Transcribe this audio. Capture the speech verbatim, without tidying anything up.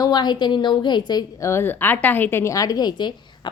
नऊ आहे त्यांनी नऊ घ्यायचं आहे, आठ आहे त्यांनी आठ घ्यायचे.